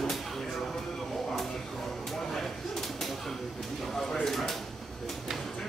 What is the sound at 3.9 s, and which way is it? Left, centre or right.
Speech, centre.